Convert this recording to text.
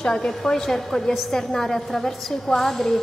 Che poi cerco di esternare attraverso i quadri.